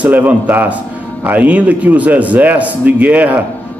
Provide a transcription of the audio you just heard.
Se levantasse, ainda que os exércitos de guerra